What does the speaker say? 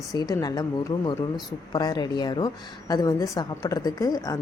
Side நல்லா மொறு மொறுன்னு சூப்பராக ரெடியாகும். அது வந்து சாப்பிட்றதுக்கு.